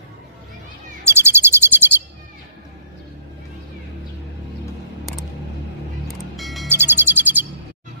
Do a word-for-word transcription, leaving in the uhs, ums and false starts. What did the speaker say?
(no speech)